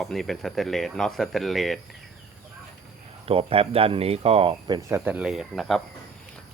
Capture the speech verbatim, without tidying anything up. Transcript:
นี่เป็นสเตนเลสน็อตสเตนเลส ตัวแป๊บด้านนี้ก็เป็นสเตนเลสนะครับ